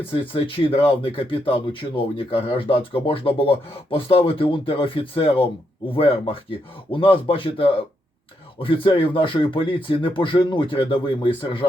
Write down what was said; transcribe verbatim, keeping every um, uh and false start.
Це чин, равный капітану чиновника гражданського, можна було поставити унтер-офіцером у вермахті. У нас, бачите, офіцерів нашої поліції не поженуть рядовими і сержантами.